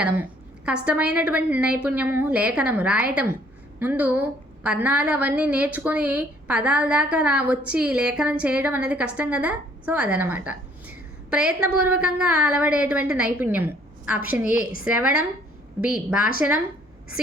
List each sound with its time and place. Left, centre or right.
0.0 s a woman's voice: centre
11.6 s a woman's voice: right
11.9 s a woman's voice: centre